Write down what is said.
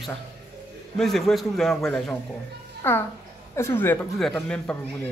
Ça. Mais c'est vous, est-ce que vous avez envoyé l'argent encore? Ah, est-ce que vous n'avez pas même pas vous?